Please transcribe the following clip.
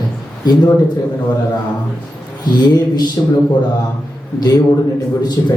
ఎందుకంటే ప్రియమైన వాళ్ళరా, ఏ విషయంలో కూడా దేవుడు నిన్ను విడిచిపెట్ట.